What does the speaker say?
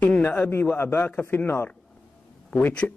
Inna abi wa abaka finnar, which